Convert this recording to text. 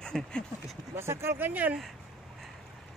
Masakal ka niyan.